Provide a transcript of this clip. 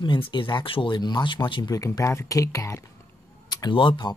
Is actually much, much improved compared to KitKat and Lollipop.